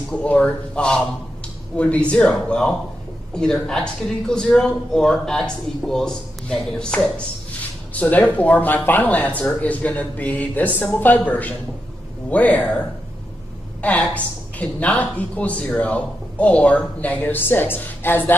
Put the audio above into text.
Or would be 0. Well, either x could equal 0 or x equals negative 6. So therefore, my final answer is going to be this simplified version where x cannot equal 0 or negative 6, as that.